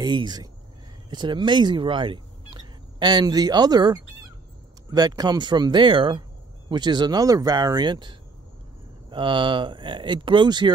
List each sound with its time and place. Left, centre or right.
0.0 s speech: centre